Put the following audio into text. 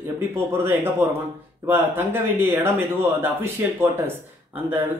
எப்படி போக போகிறதோ, எங்கே போகிறோமோ, இவ தங்க வேண்டிய இடம் எதுவோ அந்த அஃபிஷியல் குவார்ட்டர்ஸ், அந்த